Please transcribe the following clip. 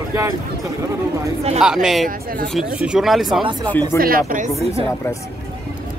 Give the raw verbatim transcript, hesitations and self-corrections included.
Ah, mais je suis, je suis journaliste, hein. Je suis venu là pour couvrir, c'est la presse.